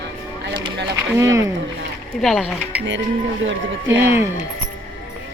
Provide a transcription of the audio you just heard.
அதில் முன்னால். இது அழகா இருக்கு. நெருங்க அப்படி வருது பத்தியா? ம்.